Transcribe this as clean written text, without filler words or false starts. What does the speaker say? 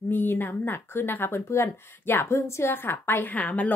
มีน้ำหนักขึ้นนะคะเพื่อนๆ อย่าเพิ่งเชื่อค่ะ ไปหามาล